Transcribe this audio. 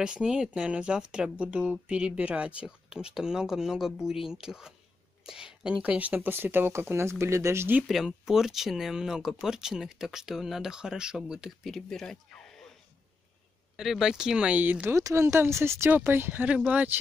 Краснеют, наверное, завтра буду перебирать их, потому что много-много буреньких. Они, конечно, после того, как у нас были дожди, прям порченые, много порченых, так что надо хорошо будет их перебирать. Рыбаки мои идут вон там со Степой рыбачат.